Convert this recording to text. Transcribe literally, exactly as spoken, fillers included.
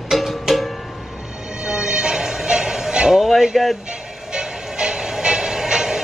Sorry. Oh my God.